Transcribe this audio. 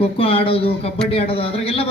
ಖೋಖೋ ಆಡೋದು, ಕಬಡ್ಡಿ ಆಡೋದು, ಅದ್ರಾಗೆಲ್ಲ.